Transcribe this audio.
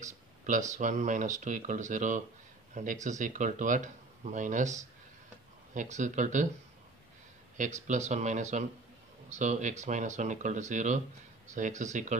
Plus 1 minus 2 equal to 0, and x is equal to what? Minus x equal to x plus 1 minus 1, so x minus 1 equal to 0, so x is equal.